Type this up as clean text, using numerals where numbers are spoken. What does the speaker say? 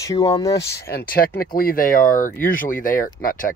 2 on this, and technically they are, usually they are, not technically,